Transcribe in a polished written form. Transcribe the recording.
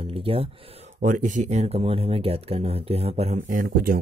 लिया और इसी एन का मान हमें ज्ञात करना है। तो यहाँ पर हम एन को ज्यों।